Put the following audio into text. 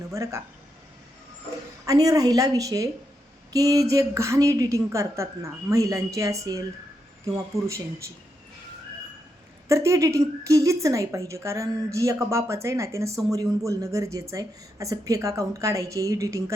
बरं का. आणि राहिला विषय की जे घाण एडिटिंग करतात ना, महिलांची असेल किंवा पुरुषांची, तर ती एडिटिंग केलीच नाही पाहिजे. कारण जी एका बापाचं आहे ना, त्यानं समोर येऊन बोलणं गरजेचं आहे. असं फेक अकाउंट काढायचे, एडिटिंग.